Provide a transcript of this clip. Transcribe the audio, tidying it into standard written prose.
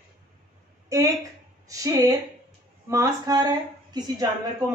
एक शेर मांस खा रहा है, किसी जानवर को।